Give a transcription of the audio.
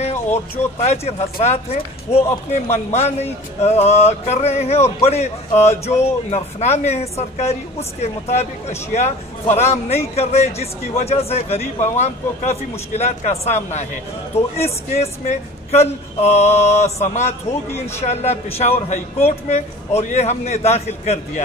और जो ताजिर हजरात हैं वो अपने मनमानी कर रहे हैं और बड़े जो नरखनामे हैं सरकारी उसके मुताबिक अशिया फराहम नहीं कर रहे, जिसकी वजह से गरीब आवाम को काफ़ी मुश्किलात का सामना है। तो इस केस में कल समाअत होगी इंशाअल्लाह पेशावर हाई कोर्ट में और ये हमने दाखिल कर दिया।